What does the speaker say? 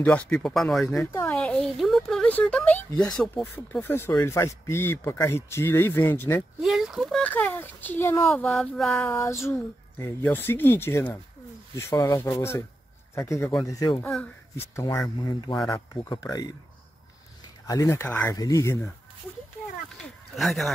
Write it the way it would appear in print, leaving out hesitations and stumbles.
Deu as pipas pra nós, né? Então, é ele e o meu professor também. E é seu professor, ele faz pipa, carretilha e vende, né? E eles compram a carretilha nova, a azul. É, e é o seguinte, Renan. Deixa eu falar um negócio pra você. Sabe o que que aconteceu? Estão armando uma arapuca pra ele. Ali naquela árvore ali, Renan. O que que é arapuca? Lá naquela